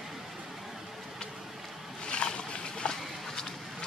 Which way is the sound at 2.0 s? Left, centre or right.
Left.